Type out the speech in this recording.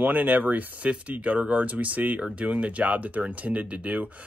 One in every 50 gutter guards we see are doing the job that they're intended to do.